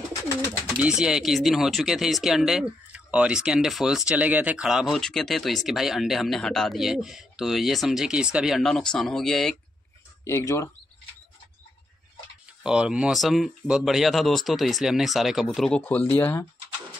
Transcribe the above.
20 या 21 दिन हो चुके थे इसके अंडे, और इसके अंडे फॉल्स चले गए थे, ख़राब हो चुके थे, तो इसके भाई अंडे हमने हटा दिए। तो ये समझे कि इसका भी अंडा नुकसान हो गया एक जोड़। और मौसम बहुत बढ़िया था दोस्तों, तो इसलिए हमने सारे कबूतरों को खोल दिया है।